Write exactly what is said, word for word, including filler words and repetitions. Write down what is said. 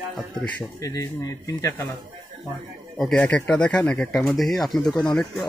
আটত্রিশশো। এই যে তিনটা কালার। ওকে, এক একটা দেখান, এক একটা আমরা দেখি। আপনার দোকানে অনেক।